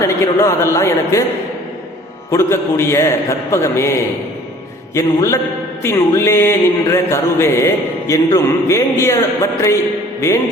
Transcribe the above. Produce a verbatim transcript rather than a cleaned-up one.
நினைக்கிறேனோ அதெல்லாம் எனக்கு கொடுக்கக்கூடிய கற்பகமே, என் உள்ளத்தின் உள்ளே நின்ற கருவே என்றும் வேண்டியவற்றை வேண்டிய.